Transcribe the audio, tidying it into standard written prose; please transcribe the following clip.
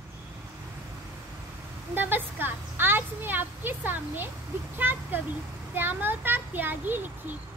नमस्कार, आज मैं आपके सामने विख्यात कवि रामावतार त्यागी लिखी।